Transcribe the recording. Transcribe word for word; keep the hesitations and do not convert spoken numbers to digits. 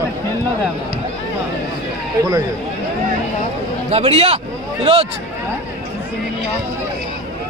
বলে গেছে। যা বেরিয়ে ফিরোজ।